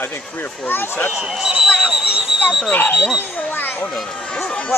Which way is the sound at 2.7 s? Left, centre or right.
Left.